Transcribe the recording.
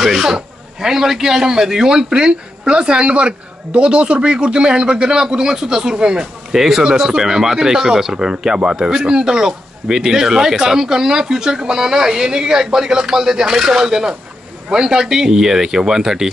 बिल्कुल। Hand work की item है, rayon print plus hand work, 200-200 रुपए की कुर्ती में हैंड वर्क देना, मैं आपको दूंगा 110 रुपए में। 110 रुपए में, मात्र 110 रुपए में। क्या बात है दोस्तों। With interlock. With interlock के साथ। काम करना, फ्यूचर का बनाना, ये नहीं कि एक बार ही गलत माल दे दिया, हमेशा माल देना। 130। ये देखिए 130।